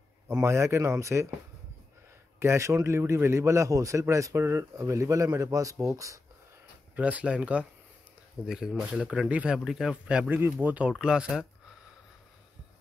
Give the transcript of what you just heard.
अमाया के नाम से। Cash on delivery available है, होलसेल प्राइस पर अवेलेबल है मेरे पास box dress line का। देखिए माशाल्लाह करंडी फैब्रिक है, फैब्रिक भी बहुत आउट क्लास है।